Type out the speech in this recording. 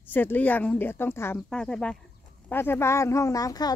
เสร็จหรือยัง เดี๋ยวต้องถามป้าไทยบ้าน ป้าไทยบ้านห้องน้ำเข้า